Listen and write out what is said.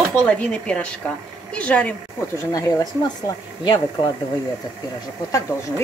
До половины пирожка. И жарим. Вот уже нагрелось масло. Я выкладываю этот пирожок. Вот так должно.